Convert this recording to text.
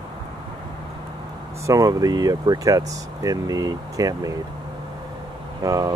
Some of the briquettes in the Campmade.